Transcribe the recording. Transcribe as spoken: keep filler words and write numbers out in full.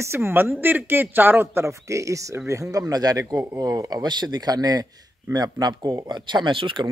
इस मंदिर के चारों तरफ के इस विहंगम नज़ारे को अवश्य दिखाने में अपना आप को अच्छा महसूस करूँगा।